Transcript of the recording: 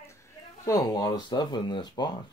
There's a lot of stuff in this box.